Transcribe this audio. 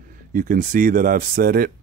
You can see that I've set it.